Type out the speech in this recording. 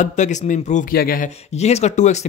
हद तक इसमें इंप्रूव किया गया है। ये है इसका 2x।